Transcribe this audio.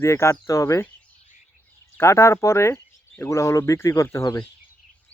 দিয়ে কাটতে হবে। কাটার পরে এগুলো হলো বিক্রি করতে হবে।